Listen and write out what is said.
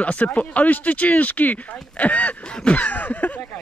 Aleś ty ciężki!